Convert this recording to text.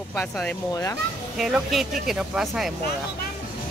Pasa de moda. Hello Kitty que no pasa de moda.